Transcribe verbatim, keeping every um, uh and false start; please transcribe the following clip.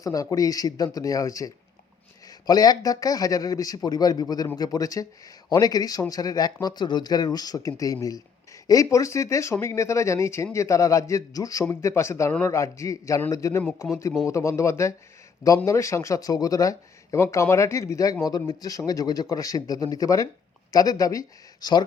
না করে এই সিদ্ধান্ত নেওয়া হয়েছে। ফলে এক ধাক্কায় হাজারের বেশি পরিবার বিপদের মুখে পড়েছে। অনেকেরই সংসারের একমাত্র রোজগারের উৎস কিন্তু এই মিল। এই পরিস্থিতিতে শ্রমিক নেতারা জানিয়েছেন যে তারা রাজ্যের জুট শ্রমিকদের পাশে দাঁড়ানোর আর্জি জানানোর জন্য মুখ্যমন্ত্রী মমতা বন্দ্যোপাধ্যায়, দমদমের সাংসদ সৌগত রায় এবং কামারহাটির বিধায়ক মদন মিত্রের সঙ্গে যোগাযোগ করার সিদ্ধান্ত নিতে পারেন। তাদের দাবি, সরকার।